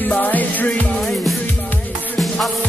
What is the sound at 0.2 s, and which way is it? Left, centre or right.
Music, left.